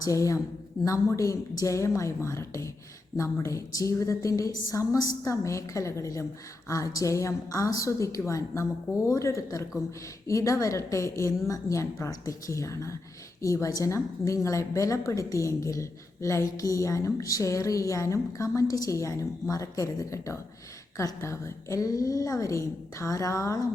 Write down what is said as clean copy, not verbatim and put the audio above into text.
ജയം നമ്മുടെയും ജയമായി മാറട്ടെ. നമ്മുടെ ജീവിതത്തിന്റെ സമസ്ത മേഖലകളിലും ആ ജയം ആസ്വദിക്കുവാൻ നമുക്ക് ഓരോരുത്തർക്കും ഇടവരട്ടെ എന്ന് ഞാൻ പ്രാർത്ഥിക്കുകയാണ്. ഈ വചനം നിങ്ങളെ ബലപ്പെടുത്തിയെങ്കിൽ ലൈക്ക് ചെയ്യാനും ഷെയർ ചെയ്യാനും കമൻറ്റ് ചെയ്യാനും മറക്കരുത് കേട്ടോ. കർത്താവ് എല്ലാവരെയും ധാരാളം.